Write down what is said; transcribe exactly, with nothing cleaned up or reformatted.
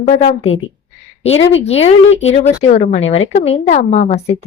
ஒன்பதாம் தேதி இரவு ஏழு இருபத்தி ஒரு மணி வரைக்கும் இந்த அமாவாசை.